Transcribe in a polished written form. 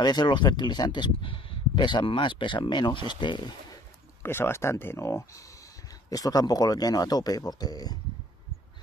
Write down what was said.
A veces los fertilizantes pesan más, pesan menos. Este pesa bastante, ¿no? Esto tampoco lo lleno a tope porque.